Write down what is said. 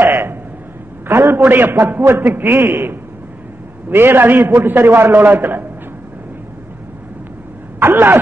கல்புடைய பக்குவத்துக்கு வேற அதையும் போட்டு சரி வாரல உலகத்துல. அல்லாஹ்.